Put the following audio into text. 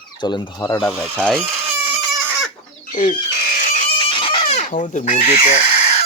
চলেন ধরাটা দেখাই। এই আমাদের মুরগিটা।